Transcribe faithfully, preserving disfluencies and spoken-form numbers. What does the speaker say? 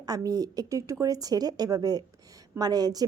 আমি একটু একটু করে ছেড়ে এভাবে মানে যে।